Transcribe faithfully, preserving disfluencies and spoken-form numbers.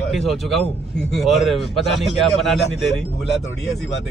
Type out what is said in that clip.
हो चुका हूँ और पता नहीं क्या बनाने नहीं दे रही। बोला थोड़ी ऐसी बातें।